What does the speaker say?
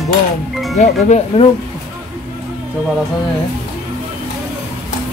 Bom. Ya, Bebe, minum. Coba rasanya ya.